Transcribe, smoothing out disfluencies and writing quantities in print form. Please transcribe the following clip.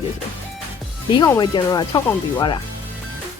လေးကောင်ပဲကျန်တော့တာ6ကောင်တည်သွားတာ။